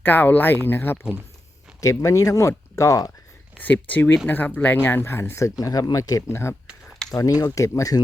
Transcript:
9 ไร่นะครับผม เก็บวันนี้ทั้งหมดก็ 10 ชีวิตนะครับ แรงงานผ่านศึกนะครับ มาเก็บนะครับ ตอนนี้ก็เก็บมาถึง